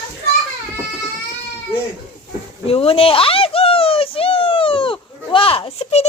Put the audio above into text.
요번에 아이고 슈! 와, 스피드.